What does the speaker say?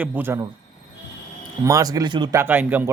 বোঝানোর। মাস গেলে শুধু টাকা ইনকাম করা।